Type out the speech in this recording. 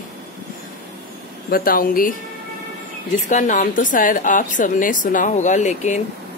बताऊंगी, जिसका नाम तो शायद आप सबने सुना होगा, लेकिन।